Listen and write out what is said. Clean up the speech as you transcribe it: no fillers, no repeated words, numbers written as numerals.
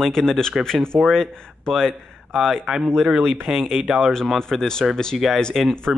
Link in the description for it, but I'm literally paying $8 a month for this service, you guys. And for